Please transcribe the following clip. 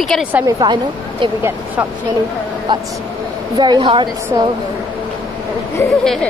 We get a semi-final if we get top 20. That's very hard, so.